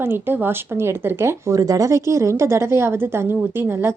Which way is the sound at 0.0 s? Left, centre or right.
Right.